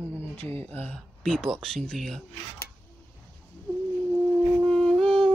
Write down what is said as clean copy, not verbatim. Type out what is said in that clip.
I'm gonna do a beatboxing video.